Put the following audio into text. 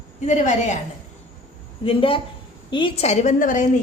ഇതൊരു വരയാണ്. ഇതിന്റെ ഈ ചരിവെന്ന് പറയുന്ന.